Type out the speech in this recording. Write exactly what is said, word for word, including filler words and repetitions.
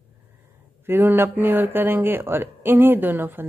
फिर उन अपनी ओर करेंगे और इन्हीं दोनों फंदों।